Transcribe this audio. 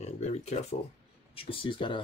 And very careful. As you can see, it's got a